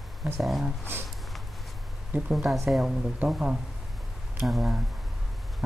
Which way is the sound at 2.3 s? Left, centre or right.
Centre.